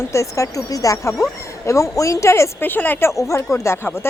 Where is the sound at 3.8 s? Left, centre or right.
Left.